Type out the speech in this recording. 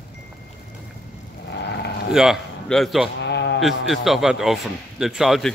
Ja, da ist doch was offen. Jetzt schalte ich.